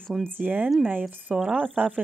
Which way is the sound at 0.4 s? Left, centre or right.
Right.